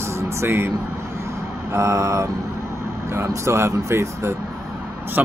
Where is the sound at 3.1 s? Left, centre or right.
Right.